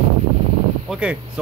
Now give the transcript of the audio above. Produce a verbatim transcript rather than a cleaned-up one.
Okay, so.